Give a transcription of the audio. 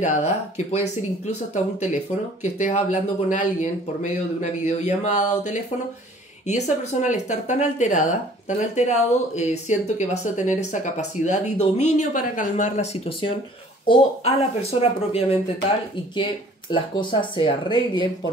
Que puede ser incluso hasta un teléfono, que estés hablando con alguien por medio de una videollamada o teléfono, y esa persona al estar tan alterada, tan alterado, siento que vas a tener esa capacidad y dominio para calmar la situación o a la persona propiamente tal y que las cosas se arreglen.